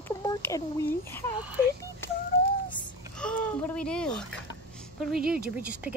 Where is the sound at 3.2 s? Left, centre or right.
Centre.